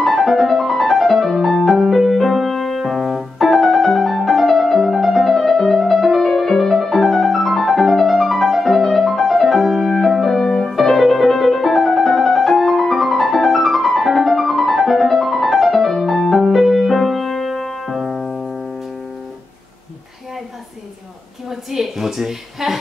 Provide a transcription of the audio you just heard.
速いパッセージも気持ちいい。気持ちいい。